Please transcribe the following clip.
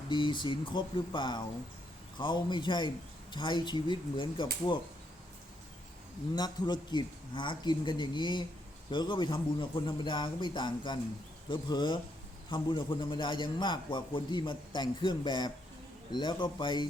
ดีศีลครบหรือเปล่า เขาไม่ใช่ใช้ชีวิตเหมือนกับพวก นักธุรกิจหากินกันอย่างนี้ เธอก็ไปทำบุญกับคนธรรมดาก็ไม่ต่างกันเผลอๆทำบุญกับคนธรรมดายังมากกว่าคนที่มาแต่งเครื่องแบบ แล้วก็ไป